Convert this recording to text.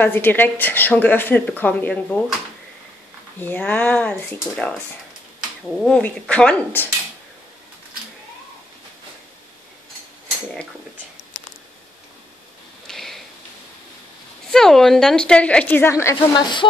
Quasi direkt schon geöffnet bekommen irgendwo. Ja, das sieht gut aus. Oh, wie gekonnt. Sehr gut. So, und dann stelle ich euch die Sachen einfach mal vor.